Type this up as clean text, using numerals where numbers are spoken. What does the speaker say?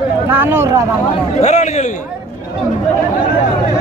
400 ரூபா தான். வேற ஆளு கேள்வி.